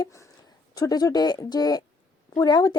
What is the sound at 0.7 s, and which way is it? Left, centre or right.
A woman's voice, left.